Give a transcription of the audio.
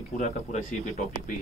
पूरा का पूरा इसी के टॉपिक पे।